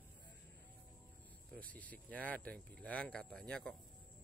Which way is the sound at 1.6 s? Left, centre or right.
Centre.